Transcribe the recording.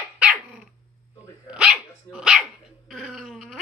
To bych rád vyjasnil.